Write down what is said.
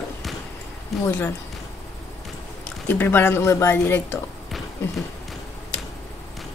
Muy raro. Estoy preparándome para el directo.